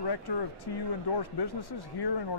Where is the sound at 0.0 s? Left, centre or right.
Left.